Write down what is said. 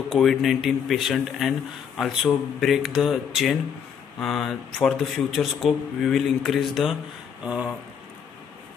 COVID-19 patient and also break the chain. For the future scope, we will increase the.